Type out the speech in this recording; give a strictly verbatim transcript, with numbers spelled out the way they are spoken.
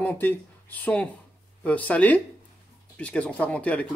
Sont euh, salées, puisqu'elles ont fermenté avec l'eau.